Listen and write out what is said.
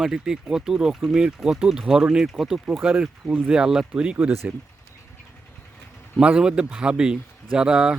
মাটিতে কত রকমের, কত ধরনের, কত প্রকারের ফুল যে আল্লাহ তৈরি করেছেন। মাঝে মধ্যে ভাবি যারা